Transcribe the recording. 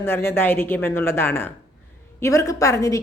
നിറഞ്ഞതായിരിക്കും എന്നുള്ളതാണ്. ഇവർക്ക് പറഞ്ഞിരിക്കുന്ന.